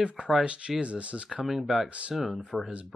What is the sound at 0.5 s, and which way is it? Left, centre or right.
Speech, right.